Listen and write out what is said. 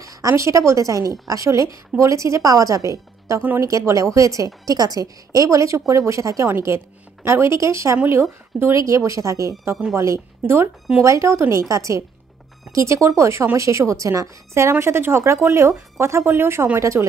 আমি সেটা বলতে চাইনি, আসলে বলেছি যে পাওয়া যাবে। তখন অনিকেত বলে, ও হয়েছে, ঠিক আছে। এই বলে চুপ করে বসে থাকে অনিকেত। আর ওইদিকে শ্যামলীও দূরে গিয়ে বসে থাকে। তখন বলে, দূর, মোবাইলটাও তো নেই কাছে, কী যে করবো, সময় শেষও হচ্ছে না। স্যার আমার সাথে ঝগড়া করলেও কথা বললেও সময়টা চলে।